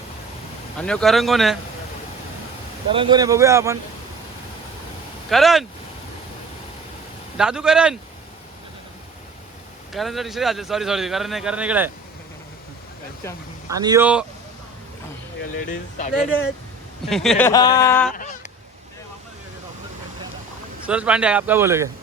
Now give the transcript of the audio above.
आणि ह्यो करण कोण आहे? करण कोण आहे बघूया आपण. करण दादू, करण, करणचा टी शर्ट घातले. सॉरी सॉरी, करण आहे, करण इकडे आहे. आणि यो लेडीज. सूरज पांडे, आप क्या बोलोगे?